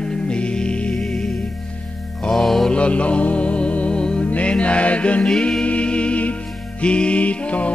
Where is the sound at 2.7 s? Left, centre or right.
Left.